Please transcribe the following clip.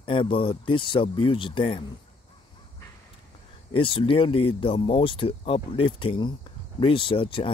ever disabuse them. It's really the most uplifting research I